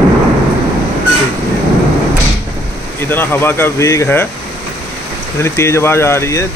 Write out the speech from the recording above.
देखिए इतना हवा का वेग है, इतनी तेज़ आवाज़ आ रही है।